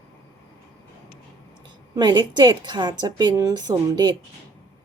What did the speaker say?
หมายเลข7ค่ะจะเป็นสมเด็จ